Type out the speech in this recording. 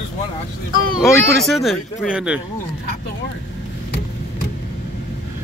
There's one actually. Oh, he put his hand there. Put your hand there. Just tap the horn.